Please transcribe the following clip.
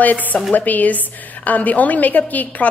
Some lippies. The only Makeup Geek product